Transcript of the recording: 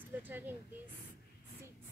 Slaughtering these six.